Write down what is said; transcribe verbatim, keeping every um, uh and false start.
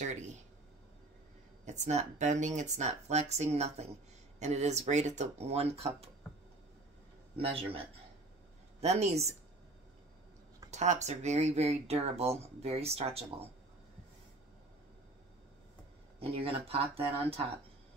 Sturdy. It's not bending, it's not flexing, nothing. And it is right at the one cup measurement. Then these tops are very, very durable, very stretchable. And you're gonna pop that on top.